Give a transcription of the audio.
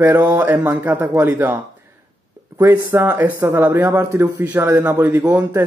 Però è mancata qualità. Questa è stata la prima partita ufficiale del Napoli di Conte.